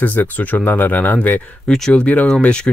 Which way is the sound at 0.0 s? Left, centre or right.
Left.